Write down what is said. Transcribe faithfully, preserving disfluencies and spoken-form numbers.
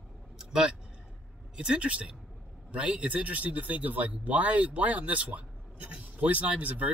But it's interesting, right? It's interesting to think of, like, why, why on this one? Poison ivy is a very